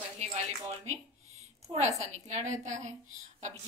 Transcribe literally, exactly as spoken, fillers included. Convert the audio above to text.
पहले वाले बॉल में थोड़ा सा निकला रहता है। अब।